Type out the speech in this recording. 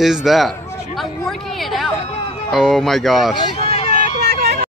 Is that? I'm working it out. Oh my gosh.